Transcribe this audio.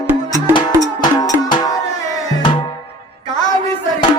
का विसरी.